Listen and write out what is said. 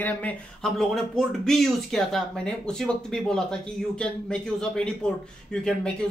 में हम लोगों ने port B use किया था। मैंने उसी वक्त भी बोला था कि you can make use of any port, you can make use।